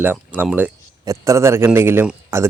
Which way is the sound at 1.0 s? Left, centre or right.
Right.